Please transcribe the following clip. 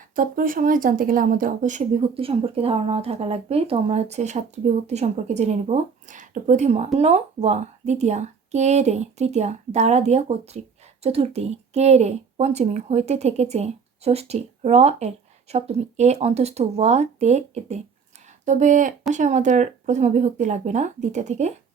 তৎপুরুষ সমাস জানতে গেলে আমাদের অবশ্যই বিভক্তি সম্পর্কে ধারণা থাকা লাগবে। তো আমরা হচ্ছে সাতটি বিভক্তি সম্পর্কে জেনে নেব। তো প্রথমা ন ওয়া, দ্বিতীয়া কে রে, তৃতীয়া দ্বারা দিয়া কর্তৃক, চতুর্থী কে রে, পঞ্চমী হইতে থেকে চেয়ে, ষষ্ঠী র এর, সপ্তমী এ অন্তস্থ ওয়া তে এতে। তবে মাসে আমাদের প্রথমা বিভক্তি লাগবে না, দ্বিতীয় থেকে।